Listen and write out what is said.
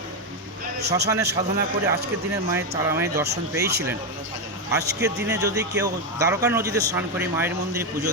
শ্মশানে সাধনা করে আজকের দিনে মায়ের তারা মায়ের দর্শন পেয়েছিলেন। আজকের দিনে যদি কেউ দ্বারকা নদীতে স্নান করে মায়ের মন্দিরে পুজো।